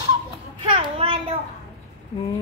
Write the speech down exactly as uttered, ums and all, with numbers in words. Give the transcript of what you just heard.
หางมันดู อื